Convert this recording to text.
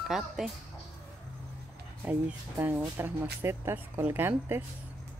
Aguacate. Allí están otras macetas colgantes.